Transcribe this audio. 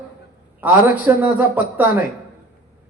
आरक्षणाचा पत्ता नाही.